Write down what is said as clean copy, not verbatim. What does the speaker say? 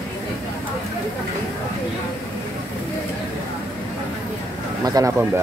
Makan apa, Mbak?